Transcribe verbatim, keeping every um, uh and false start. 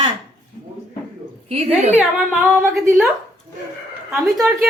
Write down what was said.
কি? দেখলি, আমার মাও আমাকে দিল। আমি তো আর কি।